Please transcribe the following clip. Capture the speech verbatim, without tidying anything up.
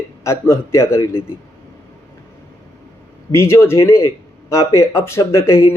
આત્મહત્યા કરી લીધી. બીજો જેને આપે અપશબ્દ કહીને.